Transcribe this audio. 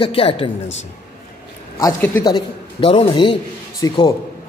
का क्या अटेंडेंस है? आज कितनी तारीख है? डरो नहीं, सीखो।